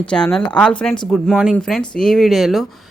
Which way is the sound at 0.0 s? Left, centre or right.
Centre.